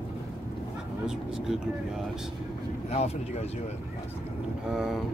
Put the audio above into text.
So it was a good group of guys. And how often did you guys do it?